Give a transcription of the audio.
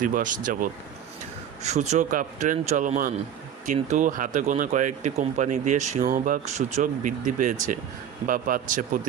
দিবস যাবৎ। সূচক আপট্রেন্ড চলমান, কিন্তু হাতে গোনা কয়েকটি কোম্পানি দিয়ে সিংহভাগ সূচক বৃদ্ধি পেয়েছে বা পাচ্ছে।